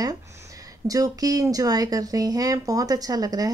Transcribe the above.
जो कि इंजॉय कर रहे हैं, बहुत अच्छा लग रहा है।